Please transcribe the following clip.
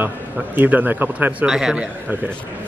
You've done that a couple times throughout the tournament? I have, yeah. Okay.